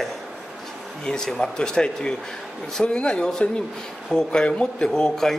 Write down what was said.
い、人生を全うしたいという、それが要するに法界をもって法界。